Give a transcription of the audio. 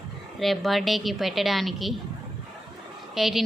రేపు బర్త్డేకి పెట్టడానికి. 18.